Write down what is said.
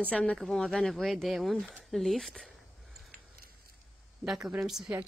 Înseamnă că vom avea nevoie de un lift dacă vrem să fie.